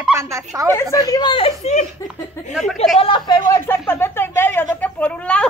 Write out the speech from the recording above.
Panda. Eso le iba a decir. No, porque que no la pegó exactamente en medio, no que por un lado.